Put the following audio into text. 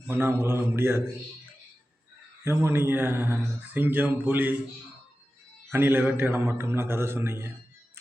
பண்ணால் உங்களால் முடியாது. என்னமோ நீங்கள் சிங்கம், புலி, அணிலை வேட்டையாட மாட்டோம்லாம் கதை சொன்னீங்க.